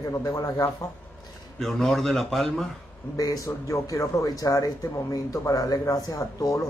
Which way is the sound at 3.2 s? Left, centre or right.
Left.